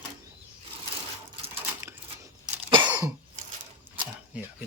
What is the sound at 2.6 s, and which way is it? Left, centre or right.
Cough, centre.